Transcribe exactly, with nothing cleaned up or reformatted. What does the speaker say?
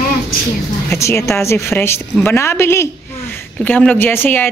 अच्छी है, अच्छी है, ताज़ी फ्रेश बना भी ली, क्योंकि हम लोग जैसे ही आए।